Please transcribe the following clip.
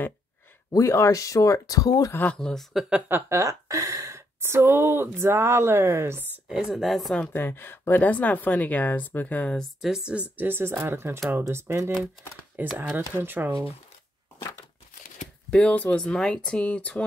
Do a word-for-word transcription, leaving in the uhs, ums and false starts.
We are short two dollars. Two dollars. Isn't that something? But that's not funny, guys, because this is this is out of control. The spending is out of control. Bills was nineteen twenty.